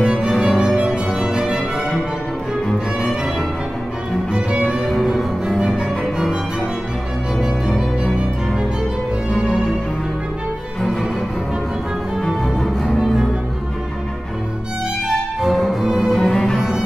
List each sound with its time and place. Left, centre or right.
0.0 s music: centre
4.3 s music: right
5.0 s cello: centre
5.8 s music: centre
12.8 s cello: centre
15.4 s music: centre
15.8 s music: centre
16.1 s music: centre
16.5 s music: centre